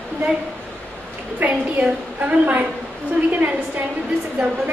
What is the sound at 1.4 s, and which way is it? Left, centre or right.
A woman's voice, right.